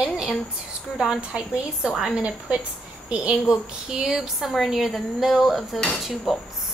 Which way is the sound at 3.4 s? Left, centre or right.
Centre.